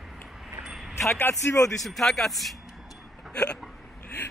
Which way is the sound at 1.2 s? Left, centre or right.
Left.